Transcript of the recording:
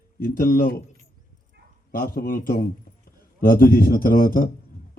ఇంతలో రాష్ట్ర ప్రభుత్వం రద్దు చేసిన తర్వాత.